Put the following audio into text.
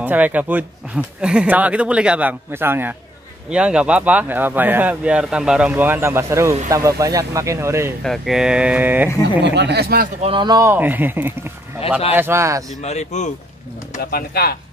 Cewek gabut. Cowok gitu boleh gak, Bang? Misalnya? Ya nggak apa-apa. Nggak apa-apa ya. Biar tambah rombongan, tambah seru, tambah banyak makin hore. Oke. Bukan es, Mas, tukonono. Bukan es, Mas. 5.000 8K.